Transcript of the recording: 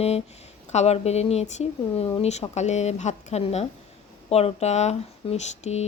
খাবার বেড়ে নিয়েছি। উনি সকালে ভাত খান না, পরোটা, মিষ্টি।